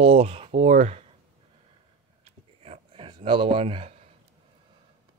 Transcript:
4. Yeah, there's another one.